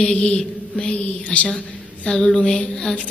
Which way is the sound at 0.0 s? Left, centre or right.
Left.